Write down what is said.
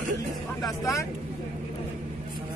Understand?